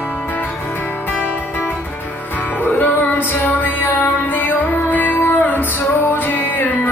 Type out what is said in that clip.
Well, don't tell me I'm the only one who told you.